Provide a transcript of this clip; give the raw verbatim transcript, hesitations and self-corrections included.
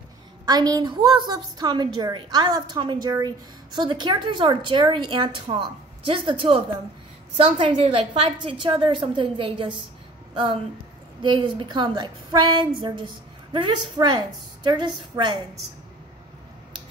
I mean, who else loves Tom and Jerry? I love Tom and Jerry. So the characters are Jerry and Tom. Just the two of them. Sometimes they like fight each other. Sometimes they just, um, they just become like friends. They're just, they're just friends. They're just friends.